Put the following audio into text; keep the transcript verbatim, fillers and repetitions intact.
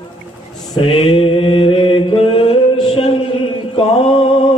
सैर गुलशन कौन।